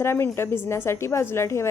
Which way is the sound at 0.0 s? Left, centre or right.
Left.